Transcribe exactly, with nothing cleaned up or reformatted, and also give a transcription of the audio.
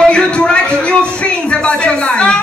For you to write new things about your life.